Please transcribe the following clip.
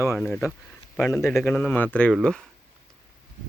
ആണ് കേട്ടോ. പണിതെടുക്കണമെന്ന് മാത്രമേ ഉള്ളൂ.